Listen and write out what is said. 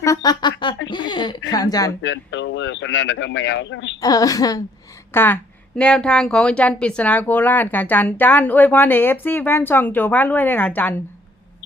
ค่ะอาจารย์ เกินตัวเวอร์ปานนั้นก็ไม่เอาครับ เออค่ะ แนวทางของอาจารย์ปริศนาโคราชค่ะอาจารย์อาจารย์อวยพรใน FC แฟนช่องโจพารวยเลยค่ะอาจารย์